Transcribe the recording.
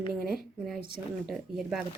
ഇങ്ങനെ ഇങ്ങനെ അഴിച്ച് ഇങ്ങോട്ട് ഈ ഒരു ഭാഗത്ത്.